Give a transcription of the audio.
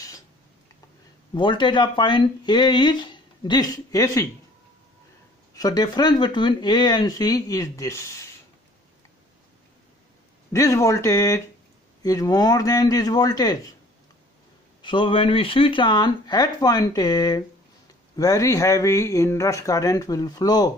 Voltage of point A is this AC. So difference between A and C is this. This voltage is more than this voltage. So when we switch on at point A, very heavy inrush current will flow.